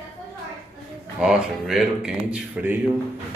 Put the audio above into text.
Ó, chuveiro quente, frio.